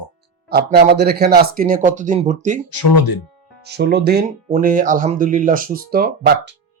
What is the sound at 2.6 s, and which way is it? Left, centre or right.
Speech, left.